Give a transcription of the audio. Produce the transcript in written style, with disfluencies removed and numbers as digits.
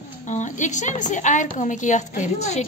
یہِ چھِ أمِس یہِ آرِ کٲم ییٚکیٛاہ یَتھ کٔرِتھ۔ یہِ چھِ۔